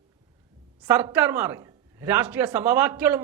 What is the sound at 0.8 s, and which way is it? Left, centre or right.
A man's voice, centre.